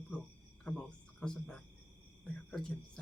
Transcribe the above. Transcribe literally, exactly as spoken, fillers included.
ปลูกเขาบอกเขาสำนัก นะครับเขาเขียน